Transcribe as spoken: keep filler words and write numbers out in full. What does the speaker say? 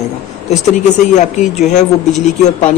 तो इस तरीके से ये आपकी जो है वो बिजली की और पानी।